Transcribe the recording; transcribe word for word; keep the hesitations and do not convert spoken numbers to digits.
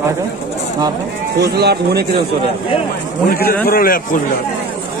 Aka, narxi? Qo'zilarni o'n ikkidan so'rayapti. o'n ikkidan so'ralyapti qo'zilar.